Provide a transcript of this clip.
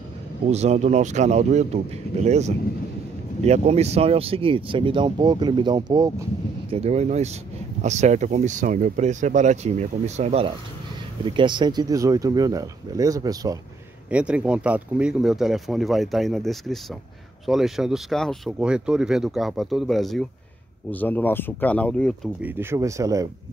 Usando o nosso canal do YouTube, beleza? E a comissão é o seguinte, você me dá um pouco, ele me dá um pouco, entendeu? Aí nós acerta a comissão. E meu preço é baratinho, minha comissão é barata. Ele quer 118 mil nela, beleza, pessoal? Entre em contato comigo, meu telefone vai estar aí na descrição. Sou Alexandre dos Carros, sou corretor e vendo carro para todo o Brasil, usando o nosso canal do YouTube. Deixa eu ver se ela é.